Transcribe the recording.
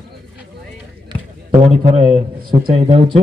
ପୁଣି ଥରେ ସୂଚାଇ ଦେଉଛୁ।